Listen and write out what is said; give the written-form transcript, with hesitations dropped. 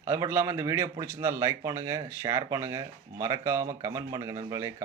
அது மட்டும் இல்லாமல் இந்த வீடியோ பிடிச்சிருந்தா லைக் பண்ணுங்கள், ஷேர் பண்ணுங்கள், மறக்காமல் கமெண்ட் பண்ணுங்கள் நண்பர்களே.